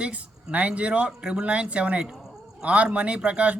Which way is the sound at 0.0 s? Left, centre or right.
Right.